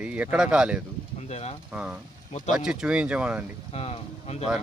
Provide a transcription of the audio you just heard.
ఎక్కడ కాలేదు. అంతేనా? మొత్తం వచ్చి చూపించమనండి. అంతేనా?